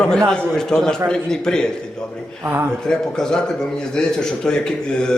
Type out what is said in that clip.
Михайлович, то наш мій приятель добрий. Ага. Треба показати, бо мені здається, що то як